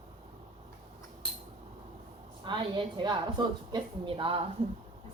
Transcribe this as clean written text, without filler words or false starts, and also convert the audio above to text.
아, 예, 제가 알아서 줍겠습니다.